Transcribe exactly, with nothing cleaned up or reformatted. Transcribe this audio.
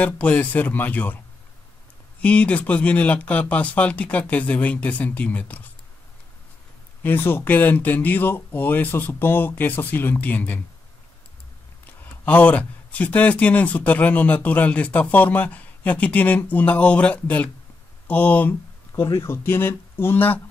Puede ser mayor. Y después viene la capa asfáltica, que es de veinte centímetros. Eso queda entendido, o eso supongo que eso sí lo entienden. Ahora, si ustedes tienen su terreno natural de esta forma, y aquí tienen una obra del, o corrijo, tienen una.